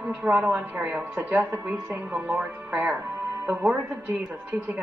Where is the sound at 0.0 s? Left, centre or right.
Right.